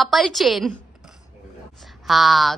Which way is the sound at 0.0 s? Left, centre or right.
Centre.